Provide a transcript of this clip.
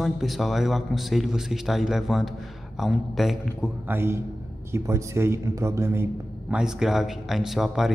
Pessoal, aí eu aconselho você estar aí levando a um técnico aí, que pode ser aí um problema aí mais grave aí no seu aparelho.